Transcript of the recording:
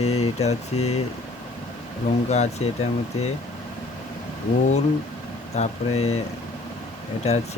এটা হচ্ছে লঙ্কা আছে, এটার মধ্যে ওল, তারপরে এটা হচ্ছে।